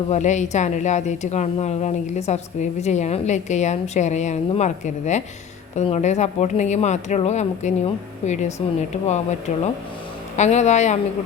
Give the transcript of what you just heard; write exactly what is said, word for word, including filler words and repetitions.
അതുപോലെ ഈ ചാനൽ ആദ്യമായിട്ട് കാണുന്ന ആളുകളാണെങ്കിൽ സബ്സ്ക്രൈബ് ചെയ്യാനും ലൈക്ക് ചെയ്യാനും ഷെയർ ചെയ്യാനൊന്നും മറക്കരുത്. അപ്പോൾ നിങ്ങളുടെ സപ്പോർട്ട് ഉണ്ടെങ്കിൽ മാത്രമേ ഉള്ളൂ നമുക്ക് ഇനിയും വീഡിയോസ് മുന്നോട്ട് പോകാൻ പറ്റുള്ളൂ. അങ്ങനെ അതാ യാമിക്കുട്ടി.